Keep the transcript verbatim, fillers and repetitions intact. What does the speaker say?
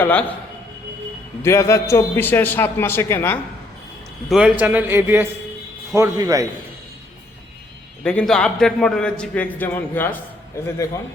Colour, দুই হাজার চব্বিশের সাত মাসে কেনা, dual channel A B S four V bike. এটা কিন্তু আপডেট মডেলের জিপিএক্স যেমন ভিউয়ার্স, এই যে দেখুন।